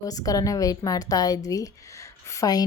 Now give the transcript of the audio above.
ಗೋಸ್ಕರನೇ weight ಮಾಡ್ತಾ ಇದ್ವಿ. Fine.